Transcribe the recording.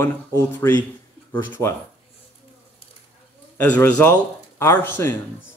103, verse 12. As a result, our sins